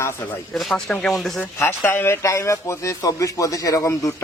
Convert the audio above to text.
আছে ভাই। এটা ফার্স্ট টাইম কেমন দিছে? ফার্স্ট টাইমে 25, 24, 25 এরকম দুধ।